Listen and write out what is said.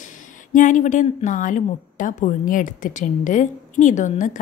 ഞാനിവിടെ 4 മുട്ട പുഴുങ്ങിയെടുത്തിട്ടുണ്ട്. ഇനി ഇതൊന്ന്